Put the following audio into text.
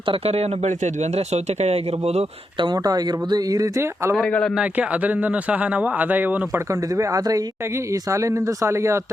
ತರಕಾರಿಯನ್ನು ಬೆಳಿತಾ ಇದ್ವಿ. ಅಂದರೆ ಸೌತೆಕಾಯಿ ಆಗಿರ್ಬೋದು, ಟೊಮೊಟೊ ಆಗಿರ್ಬೋದು, ಈ ರೀತಿ ಹಲವಾರುಗಳನ್ನು ಹಾಕಿ ಅದರಿಂದನೂ ಸಹ ನಾವು ಆದಾಯವನ್ನು ಪಡ್ಕೊಂಡಿದ್ವಿ. ಆದರೆ ಈಗಾಗಿ ಈ ಸಾಲಿನಿಂದ ಸಾಲಿಗೆ.